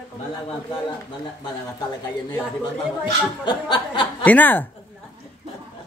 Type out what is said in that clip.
Van a aguantar la calle negra. ¿Y nada?